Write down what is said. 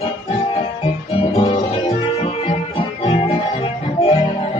(no speech)